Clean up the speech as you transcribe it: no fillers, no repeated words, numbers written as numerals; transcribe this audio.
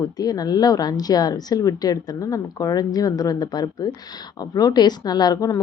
ஊற்றி நல்லா ஒரு 5-6 விசில் விட்டு எடுத்தோம்னா நம்ம குழஞ்சி வந்துடும் இந்த பருப்பு. அவ்வளோ டேஸ்ட் நல்லாயிருக்கும். நம்ம.